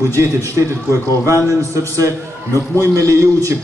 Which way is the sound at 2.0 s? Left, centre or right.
Right.